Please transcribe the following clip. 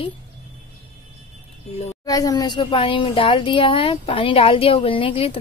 लो guys, हमने इसको पानी में डाल दिया है, पानी डाल दिया उबलने के लिए।